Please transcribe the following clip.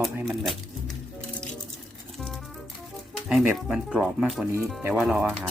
ให้มันแบบ ให้แบบมันกรอบมากกว่านี้ แต่ว่าเราอาหาร